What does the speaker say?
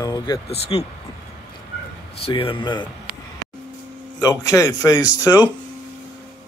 We'll get the scoop. See you in a minute. Okay, phase two.